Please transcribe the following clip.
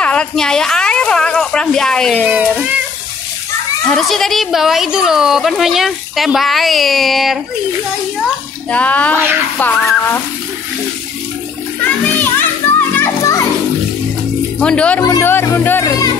Alatnya ya air lah kalau perang di air. Harusnya tadi bawa itu loh, apa namanya? Tembak air. Iya. Ya lupa. Mundur, mundur, mundur.